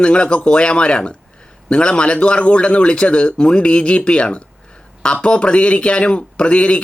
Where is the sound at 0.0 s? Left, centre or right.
Left.